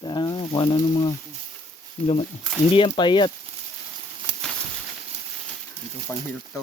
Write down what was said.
Ah, kung ano mga laman. Hindi yan payat. Ito pang hilto.